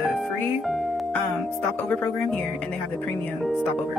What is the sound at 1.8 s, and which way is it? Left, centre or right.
Speech, left.